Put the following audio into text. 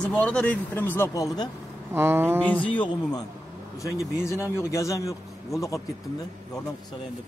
Bor edi, reduktorim muzlab qoldida. Benzin yo'q umuman. O'shanga benzin ham yo'q, gaz ham yo'q. Yo'lda qolib ketdim-da. Yordam qilsalar ham deb.